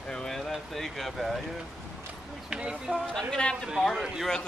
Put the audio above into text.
And when I think about you, I'm gonna have to borrow. You were at the